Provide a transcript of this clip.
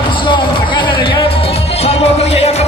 Islom kameraga Sarbotirga yaqin.